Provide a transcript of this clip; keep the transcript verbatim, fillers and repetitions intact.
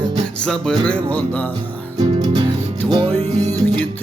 Забере вона твоїх дітей.